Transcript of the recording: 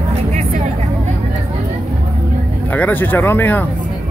Agarra chicharrón, mija.